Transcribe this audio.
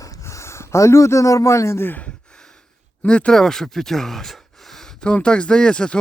А люди нормальні не треба, щоб підтягувалися. То вам так здається, то.